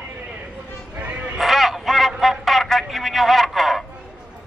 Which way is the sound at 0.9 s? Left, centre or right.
Right.